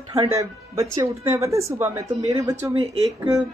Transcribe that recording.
ठंड है, बच्चे उठते हैं पता है सुबह में, तो मेरे बच्चों में एक